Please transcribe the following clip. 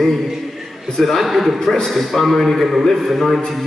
Me. I said, I'd be depressed if I'm only going to live for 90